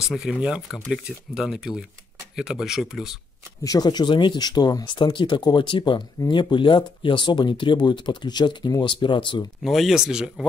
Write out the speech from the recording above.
Ремня в комплекте данной пилы. Это большой плюс. Еще хочу заметить, что станки такого типа не пылят и особо не требуют подключать к нему аспирацию. Ну а если же